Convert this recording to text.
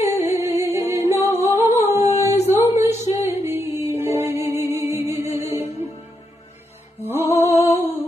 نازم شیرین.